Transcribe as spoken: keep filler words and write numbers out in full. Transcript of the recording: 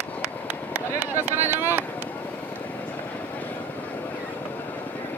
ᱨᱮᱰ ᱯᱮᱥ ᱠᱟᱱᱟ ᱧᱟᱢᱚᱜ।